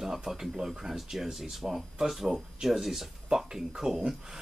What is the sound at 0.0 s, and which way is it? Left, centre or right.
Speech, centre.